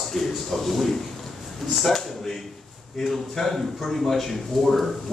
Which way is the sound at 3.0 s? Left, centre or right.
Centre.